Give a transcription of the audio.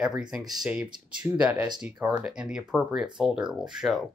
Everything saved to that SD card and the appropriate folder will show.